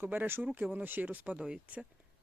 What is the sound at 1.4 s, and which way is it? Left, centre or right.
Speech, centre.